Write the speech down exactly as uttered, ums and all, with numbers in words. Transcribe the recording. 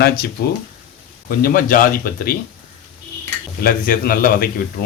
அன்னாச்சிப்பூ, கொஞ்சமாக ஜாதி பத்திரி எல்லாத்தையும் சேர்த்து நல்லா வதக்கி விட்டுருவோம்.